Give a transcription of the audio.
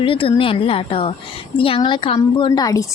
തിന്നല്ല കേട്ടോ, ഇത് ഞങ്ങൾ കമ്പ് കൊണ്ട് അടിച്ച്.